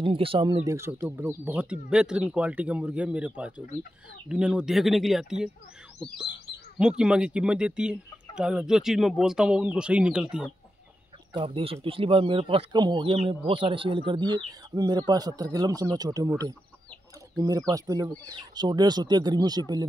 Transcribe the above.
इनके सामने देख सकते हो, बहुत ही बेहतरीन क्वालिटी के मुर्गे हैं मेरे पास, जो भी दुनिया में देखने के लिए आती है, मुँह की मांगी कीमत देती है। तो जो चीज़ मैं बोलता हूँ वो उनको सही निकलती है। तो आप देख सकते हो, इसलिए बात मेरे पास कम हो गया, मैंने बहुत सारे सेल कर दिए। अभी मेरे पास 70 के लमसम है छोटे मोटे। मेरे पास पहले 100-150 होते हैं गर्मियों से पहले।